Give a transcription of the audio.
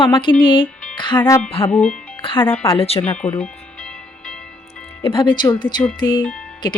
আমাকে নিয়ে খারাপ ভাবুক, খারাপ আলোচনা করুক। এভাবে চলতে চলতে কেটে।